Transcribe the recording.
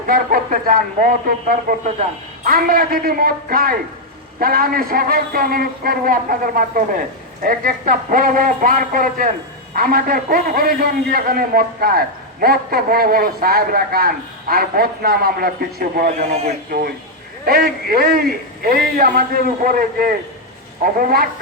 উদ্ধার করতে চান, মদ উদ্ধার করতে চান, আমরা যদি মদ খাই তাহলে আমি সকলকে অনুরোধ করব আপনাদের মাধ্যমে, এক একটা বড় বড় বার করেছেন, আমাদের কোন হরিজন গিয়ে এখানে মদ খায়? মদ তো বড় বড় সাহেবরা খান, আর বদনাম আমরা পিছিয়ে পড়া জনগোষ্ঠী হই। এই এই এই আমাদের উপরে যে অপবাদ।